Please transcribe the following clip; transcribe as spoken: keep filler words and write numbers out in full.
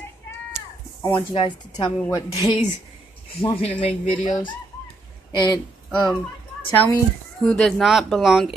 I want you guys to tell me what days you want me to make videos. And, um, tell me who does not belong.